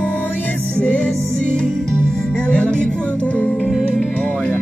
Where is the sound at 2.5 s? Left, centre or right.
Left.